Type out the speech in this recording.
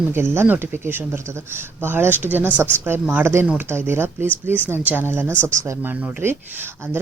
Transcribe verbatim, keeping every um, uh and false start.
ನಿಮಗೆಲ್ಲ ನೋಟಿಫಿಕೇಷನ್ ಬರ್ತದೆ. ಬಹಳಷ್ಟು ಜನ ಸಬ್ಸ್ಕ್ರೈಬ್ ಮಾಡದೆ ನೋಡ್ತಾ ಇದ್ದೀರಾ. ಪ್ಲೀಸ್ ಪ್ಲೀಸ್ ನನ್ನ ಚಾನಲನ್ನು ಸಬ್ಸ್ಕ್ರೈಬ್ ಮಾಡಿ ನೋಡಿರಿ. ಅಂದರೆ.